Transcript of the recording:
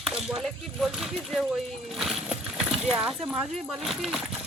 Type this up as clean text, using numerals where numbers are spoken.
তো বলে কি, বলছে কি যে ওই যে আছে মাঝি, বলে কি।